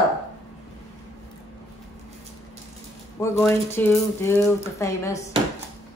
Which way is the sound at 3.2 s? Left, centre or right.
Centre.